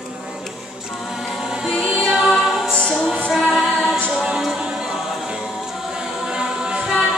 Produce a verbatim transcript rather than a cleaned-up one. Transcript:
And we are so fragile.